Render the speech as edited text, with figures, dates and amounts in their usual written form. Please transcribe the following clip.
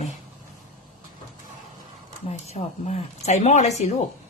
มาชอบมาก ใส่หม้อเลยสิลูก